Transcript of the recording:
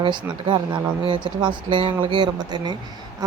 വിശന്നിട്ട് കരഞ്ഞാലോ എന്ന് വിചാരിച്ചിട്ട് ഫസ്റ്റിൽ ഞങ്ങൾ കയറുമ്പോൾ തന്നെ.